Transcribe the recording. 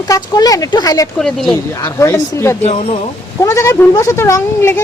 কাজ করলেন, একটু হাইলাইট করে দিলেন। আর গোল্ডেন সিলভার দিয়ে। হলো কোনো জায়গায় ভুলবশত রং লেগে।